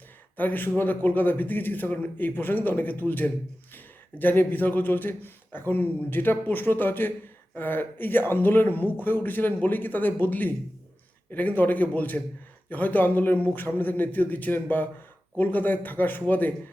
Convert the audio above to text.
তারা কি শুধুমাত্র কলকাতা ভিত্তিক চিকিৎসা করেন? এই প্রশ্ন কিন্তু অনেকে তুলছেন, যা নিয়ে বিতর্ক চলছে। এখন যেটা প্রশ্ন তা হচ্ছে, এই যে আন্দোলনের মুখ হয়ে উঠেছিলেন বলেই কি তাদের বদলি? এটা কিন্তু অনেকে বলছেন যে হয়তো আন্দোলনের মুখ সামনে থেকে নেতৃত্ব দিচ্ছিলেন বা কলকাতায় থাকার সুবাদে।